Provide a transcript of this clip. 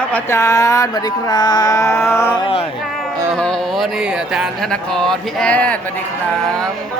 อาจารย์สวัสดีครับ โอ้โหนี่อาจารย์ธนกรพี่แอดสวัสดีครับ